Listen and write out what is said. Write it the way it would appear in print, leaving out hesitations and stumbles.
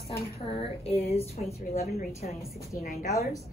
On her is $23.11, retailing at $69.